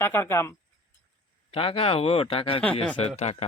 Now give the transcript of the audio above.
টাকার কাম। টাকা হবো, টাকা কি আছে, টাকা।